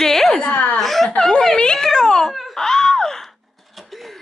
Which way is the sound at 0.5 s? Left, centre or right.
Left.